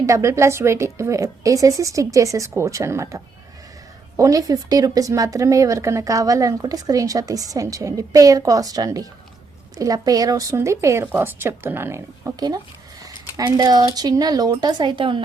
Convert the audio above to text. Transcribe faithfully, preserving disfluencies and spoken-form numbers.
Double plaster పెట్టి వేసేసి stick చేసేసుకోవచ్చు అనమాట. Only fifty rupees మాత్రమే. ఎవరికైనా కావాలనుకుంటే స్క్రీన్ షాట్ తీసి సెండ్ చేయండి. పేర్ కాస్ట్ అండి. ఇలా పేర్ వస్తుంది, పేర్ కాస్ట్ చెప్తున్నాను నేను, ఓకేనా? అండ్ చిన్న లోటస్ అయితే ఉన్నాయి.